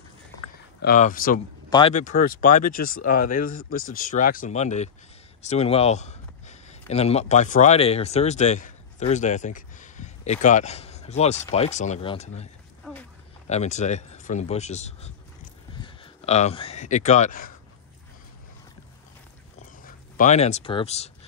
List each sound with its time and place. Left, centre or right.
0.7 s speech: left
13.5 s speech: centre
19.8 s speech: left